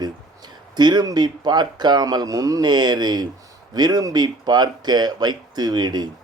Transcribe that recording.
திரும்பி பார்க்காமல் முன்னேறு, விரும்பி பார்க்க வைத்துவிடு.